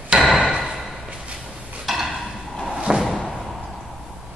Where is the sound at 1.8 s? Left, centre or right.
Centre.